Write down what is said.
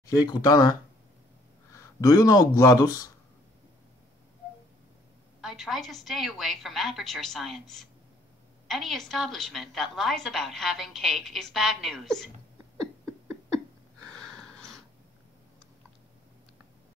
Hey Cortana, do you know GLaDOS? I try to stay away from Aperture Science. Any establishment that lies about having cake is bad news.